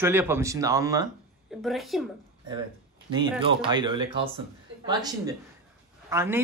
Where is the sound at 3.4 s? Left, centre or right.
Centre.